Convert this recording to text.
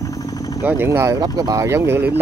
Có những nơi đắp cái bờ giống như lưỡi.